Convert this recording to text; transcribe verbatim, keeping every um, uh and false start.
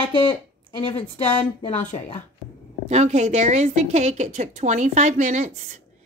Check it, and if it's done, then I'll show you. Okay, there is the cake. It took twenty-five minutes.